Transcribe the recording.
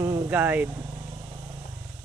Guide.